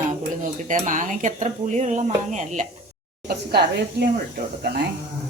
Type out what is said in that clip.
പുളി നോക്കിയിട്ട് മാങ്ങയ്ക്ക് അത്ര പുളിയുള്ള മാങ്ങയല്ല. കുറച്ച് കറിവേപ്പിലയും കൂടെ ഇട്ട് കൊടുക്കണേ.